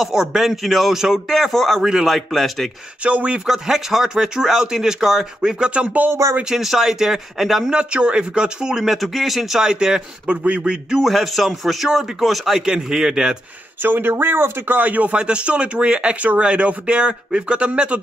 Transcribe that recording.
Or bent, you know, so therefore I really like plastic. So we've got hex hardware throughout in this car. We've got some ball bearings inside there, and I'm not sure if we've got fully metal gears inside there, but we do have some for sure because I can hear that. So in the rear of the car you'll find a solid rear axle right over there. We've got a metal